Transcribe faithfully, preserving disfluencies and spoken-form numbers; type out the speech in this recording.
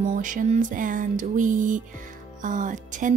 Emotions, and we uh, tend.